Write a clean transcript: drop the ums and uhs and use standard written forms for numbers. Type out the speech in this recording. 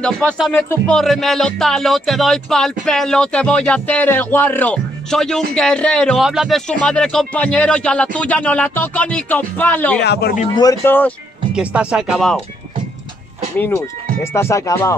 Pásame tu porro y me lo talo, te doy pa'l pelo, te voy a hacer el guarro. Soy un guerrero, habla de su madre, compañero, y a la tuya no la toco ni con palo. Mira, por mis muertos, que estás acabado. Minus, estás acabado.